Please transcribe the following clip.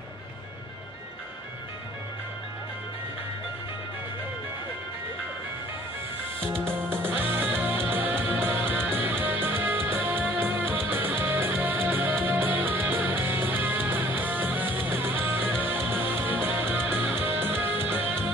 (no speech)